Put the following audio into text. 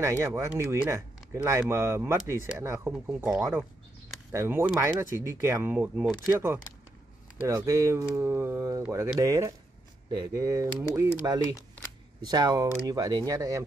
Này nha, các bác lưu ý này, cái này mà mất thì sẽ là không có đâu. Tại vì mỗi máy nó chỉ đi kèm một chiếc thôi. Đây là cái gọi là cái đế đấy, để cái mũi bali. Thì sao như vậy để nhé, em.